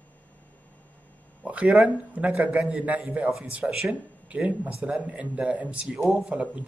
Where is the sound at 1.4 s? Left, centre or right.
Right.